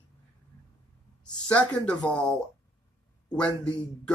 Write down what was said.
Second of all, when the